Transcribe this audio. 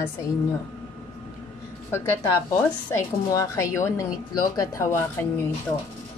Sa inyo. Pagkatapos ay kumuha kayo ng itlog at hawakan nyo ito.